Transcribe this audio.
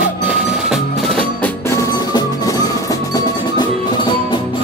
(no speech)